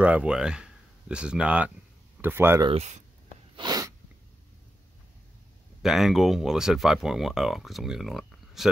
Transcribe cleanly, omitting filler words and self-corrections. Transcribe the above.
Driveway. This is not the flat earth. The angle, well, it said 5.1. Oh, because I'm leaning on it. It said